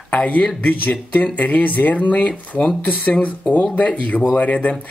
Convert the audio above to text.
Аьел бюджеттен резервный фонд туьзсенъиз, ол да ийги болар эди.